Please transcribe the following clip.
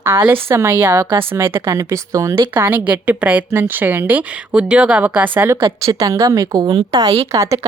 ఆలస్యమయ్యే అవకాశం అయితే కనిపిస్తుంది. కానీ గట్టి ప్రయత్నం చేయండి. ఉద్యోగ అవకాశాలు ఖచ్చితంగా మీకు ఉంటాయి. కాకపోతే